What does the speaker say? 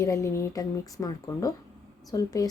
ನೀರಲ್ಲಿ ನೀಟಾಗಿ ಮಿಕ್ಸ್ ಮಾಡಿಕೊಂಡು ಸ್ವಲ್ಪ.